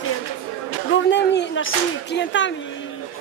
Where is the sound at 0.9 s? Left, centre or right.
Left.